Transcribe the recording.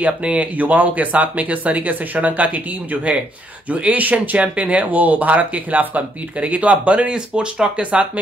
अपने युवाओं के साथ में किस तरीके से श्रीलंका की टीम जो है, जो एशियन चैंपियन है, वो भारत के खिलाफ कंपीट करेगी। तो आप बने रहिए स्पोर्ट्स टॉक के साथ में।